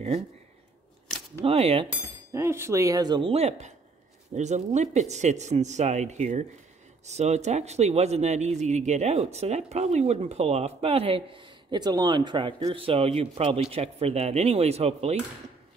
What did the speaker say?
Here. Oh yeah, it actually has a lip. There's a lip it sits inside here. So it actually wasn't that easy to get out. So that probably wouldn't pull off. But hey, it's a lawn tractor, so you probably check for that anyways, hopefully.